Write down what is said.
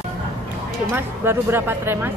Mas, baru berapa tray, Mas?